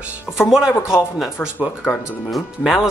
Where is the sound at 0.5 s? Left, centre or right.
Centre.